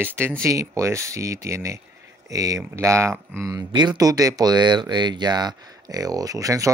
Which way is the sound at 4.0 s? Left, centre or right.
Right.